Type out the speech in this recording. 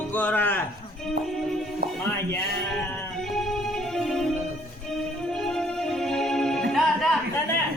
Kora. Maya. Da, da, da, da.